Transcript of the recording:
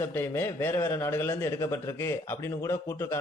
கான்செப்டையுமே வேற வேற நாடுகள்ல இருந்து எடுக்கப்பட்டிருக்கு அப்படின்னு கூட கூற்று.